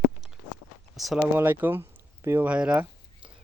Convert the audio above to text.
আসসালামু আলাইকুম প্রিয় ভাইয়েরা।